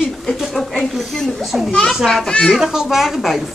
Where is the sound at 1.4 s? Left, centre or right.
Centre.